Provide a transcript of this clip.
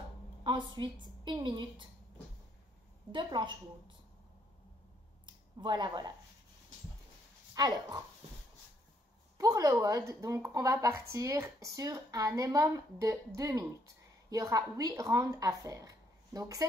Ensuite, 1 minute de planche haute. Voilà, voilà. Alors, pour le WOD, donc on va partir sur un EMOM de 2 minutes. Il y aura 8 rounds à faire. Donc c'est